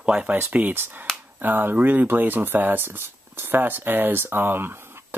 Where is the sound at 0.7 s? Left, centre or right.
Right.